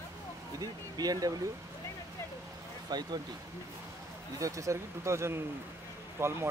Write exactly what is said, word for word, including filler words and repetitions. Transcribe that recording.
ఇది BMW five twenty. ఇది వచ్చేసరికి two thousand twelve model.